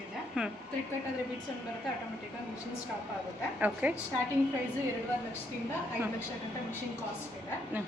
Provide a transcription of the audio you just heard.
ಇದೆ. Thread cut ಆದ್ರೆ beet sound ಬರುತ್ತೆ, ಆಟೋಮೆಟಿಕ್ ಆಗಿ ಮಿಷಿನ್ ಸ್ಟಾಪ್ ಆಗುತ್ತೆ. ಸ್ಟಾರ್ಟಿಂಗ್ ಪ್ರೈಸ್ 2.5 ಲಕ್ಷದಿಂದ 5 ಲಕ್ಷ ಗಂಟ ಮಿಷಿನ್ ಕಾಸ್ಟ್ ಇದೆ.